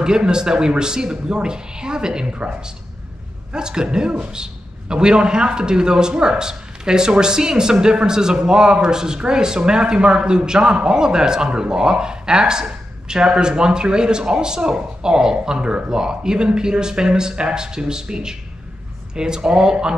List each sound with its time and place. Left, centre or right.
0.0 s a man's voice: centre